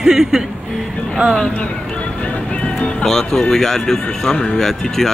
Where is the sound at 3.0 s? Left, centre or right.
Centre.